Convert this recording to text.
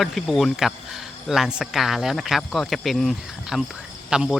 ต้นพิบูลกับ ลานสกาแล้วนะครับ ก็จะเป็นอำเภอตำบล